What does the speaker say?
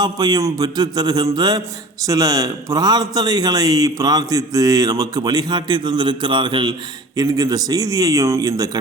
பாதுகாப்பையும் பெற்றுத் தருகின்ற சில பிரார்த்தனைகளை பிரார்த்தித்து நமக்கு வழிகாட்டி தந்திருக்கிறார்கள் என்கின்ற செய்தியையும் இந்த.